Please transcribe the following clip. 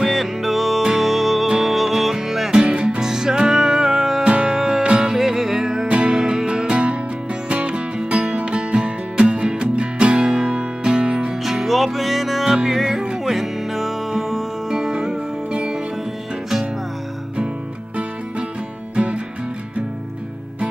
Window and let the sun in. Won't you open up your window and smile?